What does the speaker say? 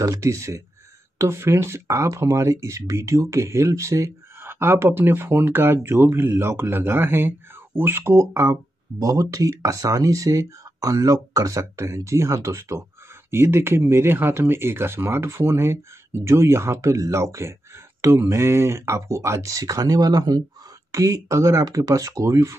गलती से। तो फ्रेंड्स, आप हमारे इस वीडियो के हेल्प से आप अपने फ़ोन का जो भी लॉक लगा है उसको आप बहुत ही आसानी से अनलॉक कर सकते हैं। जी हाँ दोस्तों, ये देखिए मेरे हाथ में एक स्मार्टफोन है जो यहाँ पे लॉक है। तो मैं आपको आज सिखाने वाला हूँ कि अगर आपके पास कोई भी